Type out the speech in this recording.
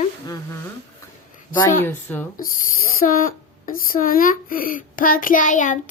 Hı. Banyosu. Sonra parklar yaptım.